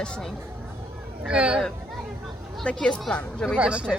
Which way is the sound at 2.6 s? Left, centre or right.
Centre.